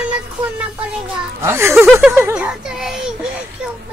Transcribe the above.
मत खोलना पड़ेगा। हाँ? ये क्यों?